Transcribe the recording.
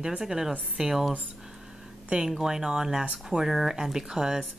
There was like a little sales thing going on last quarter, and because